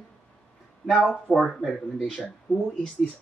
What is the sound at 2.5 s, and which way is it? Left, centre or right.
Speech, left.